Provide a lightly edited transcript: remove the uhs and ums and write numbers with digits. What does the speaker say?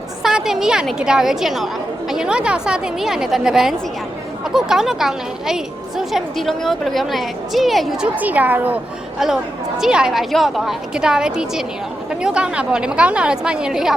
စာတင်ပြီးရနဲ့ဂီတာပဲကျင့်တော့တာ။အရင်တော့ကြောင့်စာတင်ပြီးရနဲ့တော့နပန်းစီอ่ะအခုကောင်းတော့ကောင်းတယ်အဲ့ social ဒီလိုမျိုးဘယ်လိုပြောမလဲကြည့်ရ YouTube ကြည့်တာတော့အဲ့လိုကြည့်တာပဲရော့သွားတယ်ဂီတာပဲတီးကျင့်နေတော့တမျိုးကောင်းတာပေါ့လေ။မကောင်းတာတော့ကျမရင်လေးက။